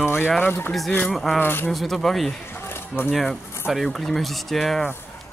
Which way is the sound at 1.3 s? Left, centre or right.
Left.